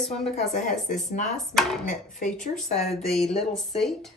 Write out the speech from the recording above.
This one because it has this nice magnet feature, so the little seat